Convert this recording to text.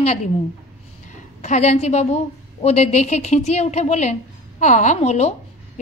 দিমু। খাজাঞ্চিবাবু ওদের দেখে খিঁচিয়ে উঠে বলেন, আ মলো,